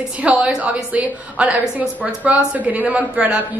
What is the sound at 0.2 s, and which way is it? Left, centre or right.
A woman's voice, centre.